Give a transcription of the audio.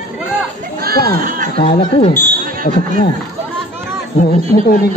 Akala ko eh. Pasok na. Kunin.